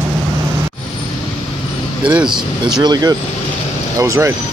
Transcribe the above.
It is. It's really good. I was right.